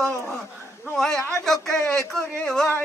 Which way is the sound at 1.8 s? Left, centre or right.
Centre.